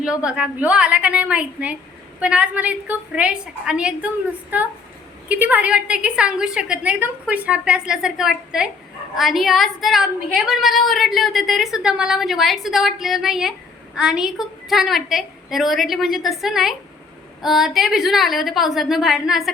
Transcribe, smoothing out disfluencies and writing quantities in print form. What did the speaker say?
Glow बघा, glow आला का नाही माहीत नाही, पण आज मला इतकं फ्रेश आणि एकदम नुसतं किती भारी वाटतंय की सांगूच शकत नाही. एकदम खुश, हॅपी असल्यासारखं वाटतंय. आणि आज तर हे पण मला ओरडले होते, तरी सुद्धा मला म्हणजे वाईट सुद्धा वाटलेलं नाही आहे आणि खूप छान वाटतंय. तर ओरडले म्हणजे तसं नाही, ते भिजून आले होते पावसातनं बाहेर ना असं.